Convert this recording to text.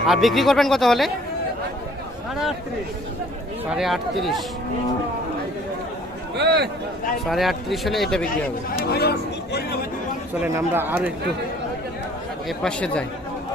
আর বিক্রি করবেন কত হলে? 38.5। 38.5 হলে এটা বিক্রি হবে। চলেন আমরা আরো একটু এ পাশে যাই।